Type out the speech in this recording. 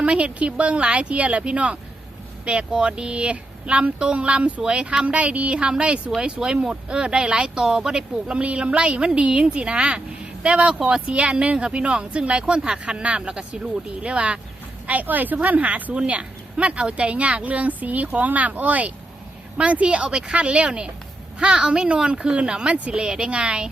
มาเฮ็ดคลิปเบิ้งหลายเที่ยแหละพี่น้อง แต่ก็ดีลำตรงลำสวยทำได้ดีทำได้สวยสวยหมดเออได้หลายต่อบ่ได้ปลูกลำลีลำไรมันดีจริงๆนะ แต่ว่าขอเสียอันหนึงค่ะพี่น้อง ซึ่งหลายคนถ้าคันน้ำแล้วก็สิรู้ดีเลยว่า ไอ้อ้อยสุพรรณ50เนี่ย มันเอาใจยากเรื่องสีของน้ำอ้อย บางทีเอาไปคั่นแล้วเนี่ย ถ้าเอาไม่นอนคืนอ่ะ มันสิแหล่ได้ง่าย